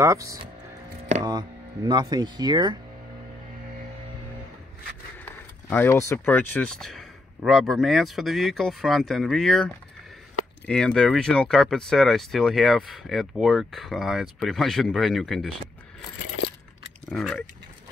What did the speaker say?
Scuffs, nothing here. I also purchased rubber mats for the vehicle, front and rear, and the original carpet set I still have at work. It's pretty much in brand new condition. All right.